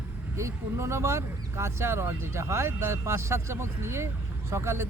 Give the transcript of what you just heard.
এই পুনর্নবার কাঁচা রস যেটা হয় 5-7 চামচ নিয়ে সকালে।